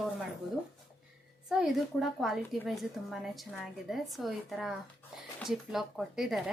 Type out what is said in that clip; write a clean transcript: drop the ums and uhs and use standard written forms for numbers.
ಮಾಡ್ಬೋದು. ಸೊ ಇದು ಕೂಡ ಕ್ವಾಲಿಟಿ ವೈಸು ತುಂಬಾ ಚೆನ್ನಾಗಿದೆ. ಸೊ ಈ ಥರ ಜಿಪ್ ಲಾಕ್ ಕೊಟ್ಟಿದ್ದಾರೆ.